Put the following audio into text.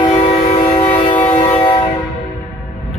(no speech)